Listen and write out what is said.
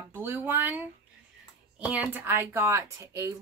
Blue one, and I got a